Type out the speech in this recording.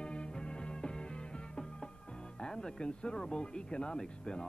And a considerable economic spin-off.